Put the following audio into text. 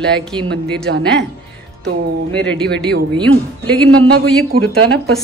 कि मंदिर जाना है तो मैं रेडी वेडी हो गई हूँ, लेकिन मम्मा को ये कुर्ता ना पसंद।